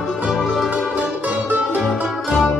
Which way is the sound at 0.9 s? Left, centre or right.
Right.